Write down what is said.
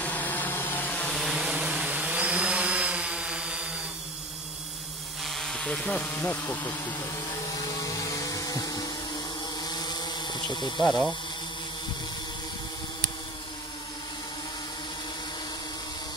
To teraz na skok tutaj. It's a bit better.